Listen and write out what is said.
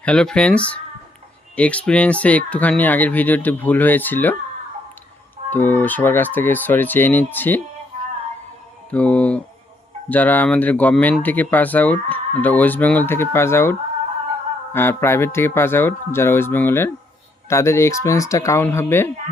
Hello friends, এক্সপিরিয়েন্সে একটুখানি আগের ভিডিওতে ভুল হয়েছিল, তো সবার কাছ থেকে সরি চেয়ে নিচ্ছি। তো যারা আমাদের গভর্নমেন্ট থেকে পাস আউট, অর্থাৎ ওয়েস্ট বেঙ্গল থেকে পাস আউট আর প্রাইভেট থেকে পাস আউট যারা ওয়েস্ট বেঙ্গলের, তাদের এক্সপিরিয়েন্সটা কাউন্ট হবে।